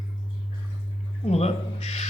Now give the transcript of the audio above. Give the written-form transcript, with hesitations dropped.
Bunu da.